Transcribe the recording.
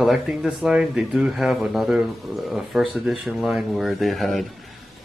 Collecting this line, they do have another first edition line where they had